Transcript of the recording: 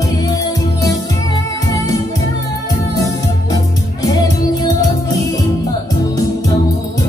Em nhớ khi mặn nồng.